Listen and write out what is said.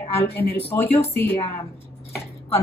En el pollo, sí, cuando